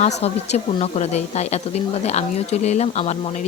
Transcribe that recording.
মা সব ইচ্ছে পূর্ণ করে দেয়। তাই এতদিন বাদে আমিও চলে এলাম আমার মনের।